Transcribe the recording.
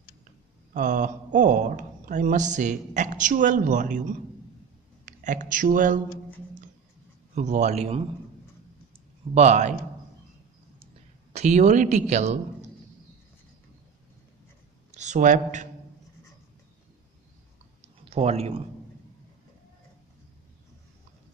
Or I must say actual volume by theoretical swept volume.